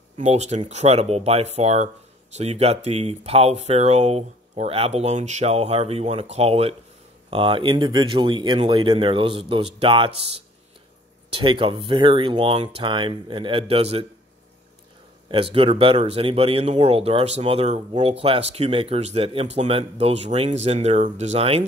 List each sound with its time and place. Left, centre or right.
0.2 s speech: right
15.2 s speech: right